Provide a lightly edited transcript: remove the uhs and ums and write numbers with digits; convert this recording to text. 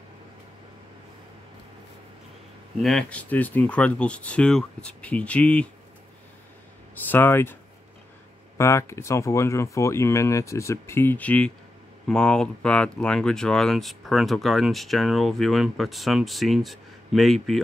Next is The Incredibles 2. It's PG. Side, back, it's on for 140 minutes. It's a PG, mild, bad language, violence, parental guidance, general viewing, but some scenes may be